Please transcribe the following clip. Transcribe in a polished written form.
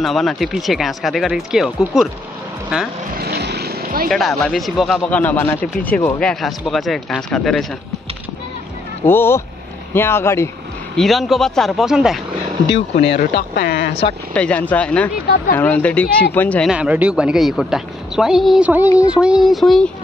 नभन, त्यो पछि घाँस खाँदै गरेको के हो, कुकुर? हाँ, केटाहरूलाई बेसी बोका बोका नभन, त्यो पछिको हो क्या, खास बोका चाहिँ घाँस खाँदै रहेछ। हो, यहाँ अगाडि हिरनको बच्चाहरू पाउँछ नि त, ड्युक हुनेहरू टक्पा सट्टै जान्छ होइन। हाम्रो त ड्युक सिउक पनि छैन, हाम्रो ड्युक भनेको यी खुट्टा स्वाइँ स्वाइँ स्वाइँ स्वाइँ।